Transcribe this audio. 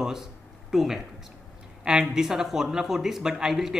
Cross 2 matrix. And these are the formula for this, but I will tell